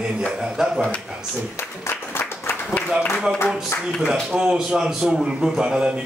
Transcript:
India. That one I can say. Because I've never gone to sleep that, oh, so and so will go to another.